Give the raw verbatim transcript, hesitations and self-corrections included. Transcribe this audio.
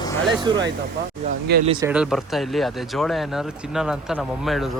ಮಳೆ ಶುರು ಆಯ್ತಪ್ಪ. ಈಗ ಹಂಗೆ ಇಲ್ಲಿ ಸೈಡಲ್ಲಿ ಬರ್ತಾ ಇಲ್ಲಿ ಅದೇ ಜೋಳ ಏನಾದ್ರು ತಿನ್ನೋಣ ಅಂತ ನಮ್ಮಮ್ಮ ಹೇಳಿದ್ರು.